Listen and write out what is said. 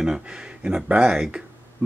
in a bag.